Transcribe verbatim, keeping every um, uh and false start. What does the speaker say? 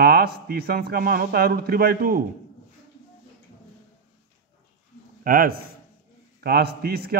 कास तीस अंश का मान होता है root three by two S cos तीस क्या।